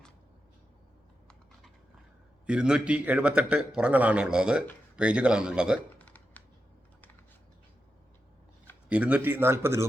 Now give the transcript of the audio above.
278 പുറങ്ങളാണുള്ളത്, പേജുകളാണുള്ളത്. 240 രൂപ.